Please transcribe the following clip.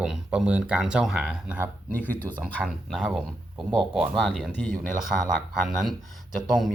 ผมประเมินการเช่าหานะครับ นี่คือจุดสำคัญนะครับผมบอกก่อนว่าเหรียญที่อยู่ในราคาหลักพันนั้น จะต้องมี